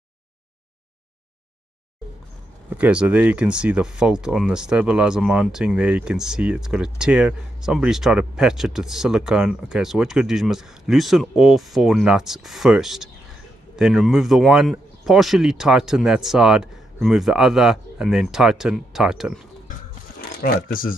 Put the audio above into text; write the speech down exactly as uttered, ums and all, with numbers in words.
Okay, so there you can see the fault on the stabilizer mounting. There you can see it's got a tear. Somebody's tried to patch it with silicone. Okay, so what you're gonna do is you must loosen all four nuts first. Then remove the one, partially tighten that side, remove the other, and then tighten, tighten. Right, this is